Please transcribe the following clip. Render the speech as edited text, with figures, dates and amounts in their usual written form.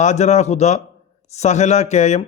Hajara Huda, Sahala KM.